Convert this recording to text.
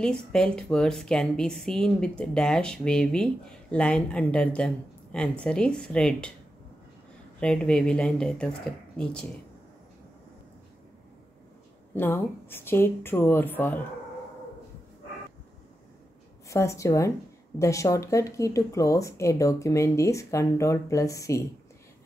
Spelt words can be seen with dash wavy line under them. Answer is red. Red wavy line रहता है उसके नीचे. Now state true or false. First one, the shortcut key to close a document is Ctrl plus C.